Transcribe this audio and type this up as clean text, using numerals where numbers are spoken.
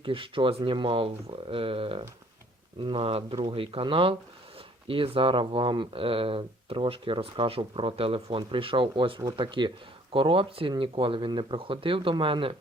Що знімав на другий канал. І зараз вам трошки розкажу про телефон. Прийшов ось в такі коробці, ніколи він не приходив до мене.